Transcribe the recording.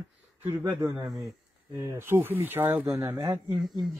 Türbə dönəmi, Sufi Mikayıl dönəmi, həm indi.